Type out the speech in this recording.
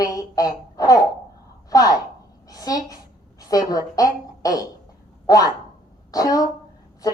3 and 4, 5, 6, 7 and 8, 1, 2,